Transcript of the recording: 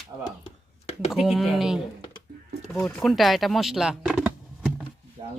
ঘুমনি বুট কোনটা? এটা মশলা।